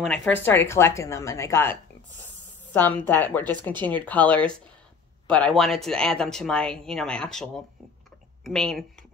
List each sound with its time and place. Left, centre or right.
0.0 s a woman's voice: centre